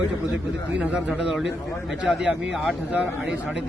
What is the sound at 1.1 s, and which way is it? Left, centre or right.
A man's voice, centre.